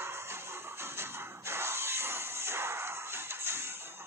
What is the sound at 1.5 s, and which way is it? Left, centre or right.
Music, right.